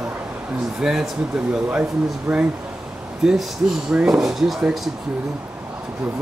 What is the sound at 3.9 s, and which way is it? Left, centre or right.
Speech, centre.